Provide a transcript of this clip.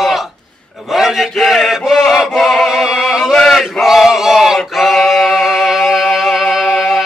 Ваньки боболить головка.